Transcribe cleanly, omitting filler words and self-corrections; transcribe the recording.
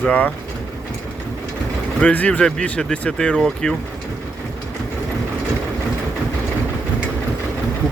Фрезі вже більше 10 років.